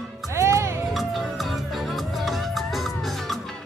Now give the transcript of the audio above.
Hey!